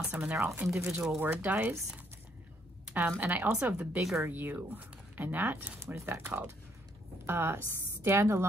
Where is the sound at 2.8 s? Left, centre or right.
Right.